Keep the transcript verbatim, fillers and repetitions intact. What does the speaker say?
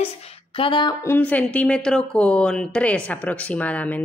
Cada un centímetro con tres aproximadamente.